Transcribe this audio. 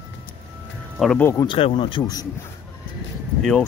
Og der bor kun 300.000 i Aarhus.